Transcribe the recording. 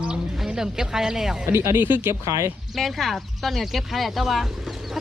อันนี้เริ่มเก็บขายแล้ว อันนี้คือเก็บขาย แม่นค่ะ ตอนนี้เก็บขายแล้วแต่ว่า